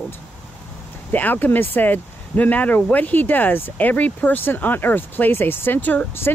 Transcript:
The alchemist said, no matter what he does, every person on earth plays a central